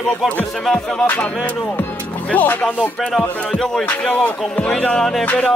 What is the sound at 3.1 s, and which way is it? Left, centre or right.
Speech, centre.